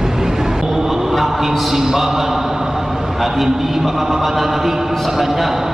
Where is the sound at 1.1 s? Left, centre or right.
Centre.